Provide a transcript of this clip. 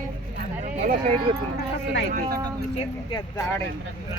नाही ते जाड आहे.